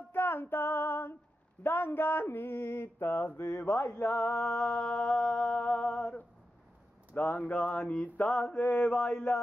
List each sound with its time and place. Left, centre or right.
0.1 s female singing: left
1.6 s mantra: left
4.1 s speech: left
4.7 s humming: centre
7.2 s speech: left
7.9 s mantra: centre
8.6 s speech: left